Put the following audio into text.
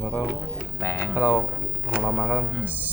เราก็ แปลง ถ้าเราของเรามาก็ต้อง อืม